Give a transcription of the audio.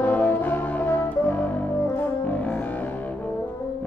(no speech)